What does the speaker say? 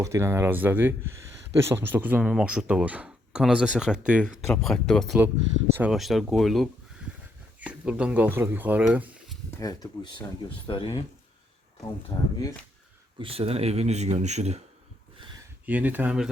Deyilən ərazidədir. 569 nömrə marşrut da var. Kanalizasiya xətti, trap xətti atılıb, sayğaclar qoyulub. Buradan qalxırıq yuxarı. Həyəti bu hissəni göstərim. Tam təmir. Bu hissədən evin üz görünüşüdür. Yeni təmirdən.